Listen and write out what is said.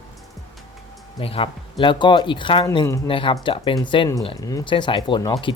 นะครับแล้วก็อีกข้างหนึ่งนะครับจะเป็นเส้นเหมือนเส้นสายฝนเนาะขีด